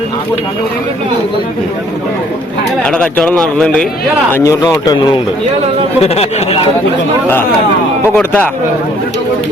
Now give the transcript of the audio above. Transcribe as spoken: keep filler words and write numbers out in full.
അവിടെ കച്ചവടം നടന്നുണ്ട്. അഞ്ഞൂറ് നോട്ട് എണ്ണുന്നുണ്ട്. ആ, ഇപ്പൊ കൊടുത്താ.